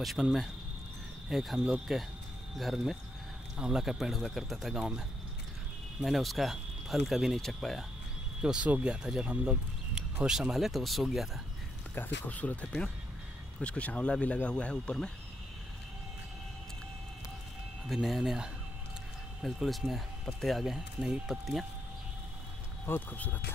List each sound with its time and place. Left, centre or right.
0.0 s speech: centre
5.9 s speech: centre
8.4 s speech: centre
11.9 s speech: left
17.8 s speech: centre
22.8 s speech: left